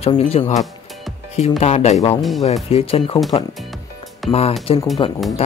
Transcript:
Trong những trường hợp khi chúng ta đẩy bóng về phía chân không thuận mà chân không thuận của chúng ta.